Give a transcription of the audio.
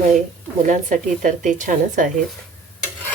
मुलांसाठी तर ते छानच आहेत.